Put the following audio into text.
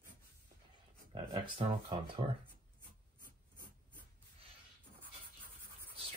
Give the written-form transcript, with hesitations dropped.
That external contour.